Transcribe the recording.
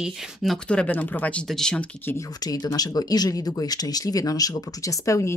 No, które będą prowadzić do dziesiątki kielichów, czyli do naszego i żyli długo i szczęśliwie, do naszego poczucia spełnienia.